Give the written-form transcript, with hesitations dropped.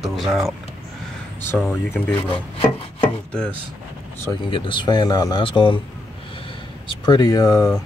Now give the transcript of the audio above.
Those out so you can be able to move this so you can get this fan out. Now it's pretty.